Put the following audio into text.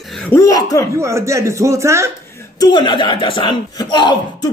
Welcome! You are dead this whole time? To another edition of The